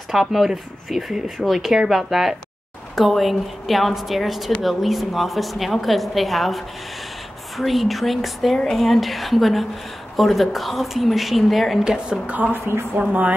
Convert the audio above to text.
Desktop mode if you really care about that. Going downstairs to the leasing office now because they have free drinks there, and I'm gonna go to the coffee machine there and get some coffee for my